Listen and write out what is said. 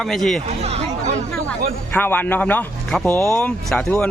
แม่ชี5 วันเนาะครับเนาะครับผมสาธุ.